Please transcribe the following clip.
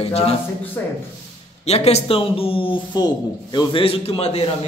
Dá né? 100%. E a questão do forro? Eu vejo que o madeiramento